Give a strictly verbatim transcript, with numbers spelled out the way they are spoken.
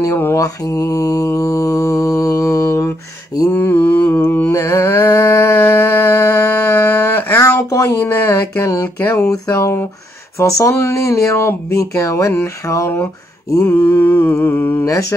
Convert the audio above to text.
الرحيم. إنا أعطيناك الكوثر فصل لربك وانحر إن.